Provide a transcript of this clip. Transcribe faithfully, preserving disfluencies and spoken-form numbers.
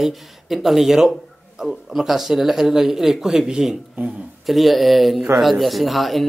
In dhalinyaro markaasi lala xiriirinayo inay ku heb yihiin keliya Fahad Yaasiin, ha in.